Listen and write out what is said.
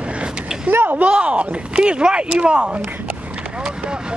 No, wrong. He's right, you wrong.